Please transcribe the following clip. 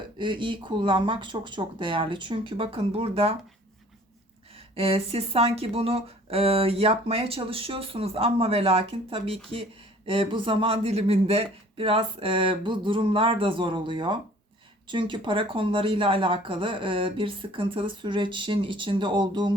İyi kullanmak çok çok değerli. Çünkü bakın burada siz sanki bunu yapmaya çalışıyorsunuz ama ve lakin tabii ki bu zaman diliminde biraz bu durumlar da zor oluyor. Çünkü para konularıyla alakalı bir sıkıntılı sürecin içinde olduğumuz.